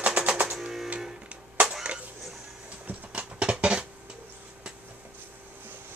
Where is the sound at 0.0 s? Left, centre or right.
Right.